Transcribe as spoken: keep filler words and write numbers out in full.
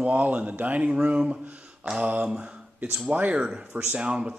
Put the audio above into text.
Wall in the dining room. Um, it's wired for sound, but